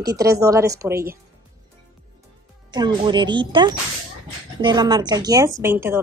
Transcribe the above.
$23 por ella. Cangurerita de la marca Guess, $20.